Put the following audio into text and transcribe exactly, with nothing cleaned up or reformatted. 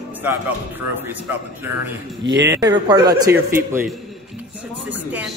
It's not about the trophy, it's about the journey. Yeah. Favorite part about Till Your Feet Bleed? It's the stand.